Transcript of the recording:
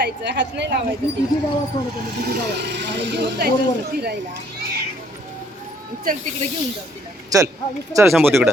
जायचं, हात नाही लावायचं तिला. घेऊन जायचं असं फिरायला. चल, तिकडे घेऊन जाऊ तिला. चल चल शंभू तिकडं.